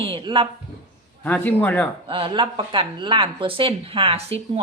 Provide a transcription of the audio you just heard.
รับ 50 งวดแล้ว รับประกันล้านเปอร์เซ็นต์ 50 งวด